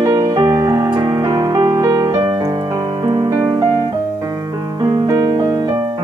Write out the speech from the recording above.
(no speech)